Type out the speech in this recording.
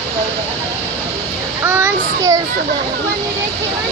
I'm scared for them.